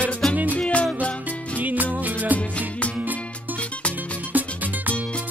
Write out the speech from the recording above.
Carta me enviaba y no la recibí.